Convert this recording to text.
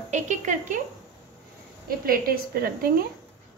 एक एक करके ये प्लेटें इस पर रख देंगे।